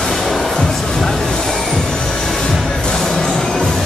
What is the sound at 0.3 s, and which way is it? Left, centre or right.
Music, centre.